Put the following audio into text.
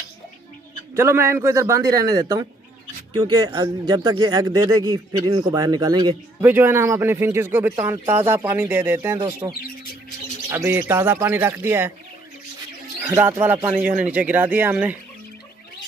चलो मैं इनको इधर बंद ही रहने देता हूँ, क्योंकि जब तक ये एग दे देगी फिर इनको बाहर निकालेंगे। अभी जो है ना हम अपने फिंचेस को भी ताज़ा पानी दे देते हैं दोस्तों। अभी ताज़ा पानी रख दिया है, रात वाला पानी जो है ना नीचे गिरा दिया हमने।